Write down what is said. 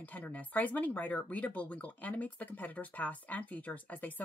And tenderness, prize-winning writer Rita Bullwinkel animates the competitors' past and futures as they